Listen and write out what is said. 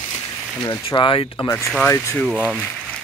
I'm gonna try to.